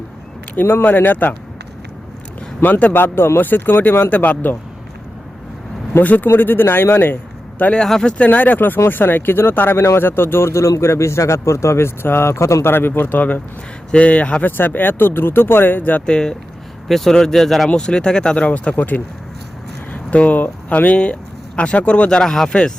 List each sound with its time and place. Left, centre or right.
0.5 s speech: left
2.6 s speech: left
2.9 s speech: left
6.0 s speech: left
7.8 s speech: centre
8.2 s speech: left
12.7 s speech: left
14.5 s speech: left
16.0 s speech: centre
16.9 s speech: centre
22.2 s speech: centre